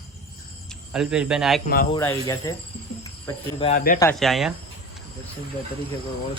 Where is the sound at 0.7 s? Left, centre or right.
Centre.